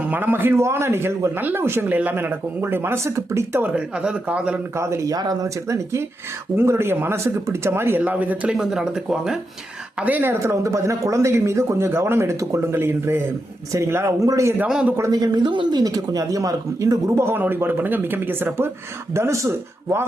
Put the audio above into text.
மனமகிழ்வான நிகழ்வுகள், நல்ல விஷயங்கள் எல்லாமே நடக்கும். உங்களுடைய மனசுக்கு பிடித்தவர்கள், அதாவது காதலன் காதலி யாராக இருந்தாலும் சரி தான், இன்னைக்கு உங்களுடைய மனசுக்கு பிடிச்ச மாதிரி எல்லா விதத்திலையும் வந்து நடந்துக்குவாங்க. அதே நேரத்தில் வந்து பார்த்தீங்கன்னா குழந்தைகள் மீது கொஞ்சம் கவனம் எடுத்துக்கொள்ளுங்கள் என்று, சரிங்களா? உங்களுடைய கவனம் வந்து குழந்தைகள் மீதும் வந்து இன்னைக்கு கொஞ்சம் அதிகமாக இருக்கும். இன்று குரு பகவான் வழிபாடு பண்ணுங்க, மிக மிக சிறப்பு. தனுசு.